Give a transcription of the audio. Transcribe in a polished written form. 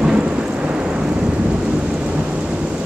(no speech)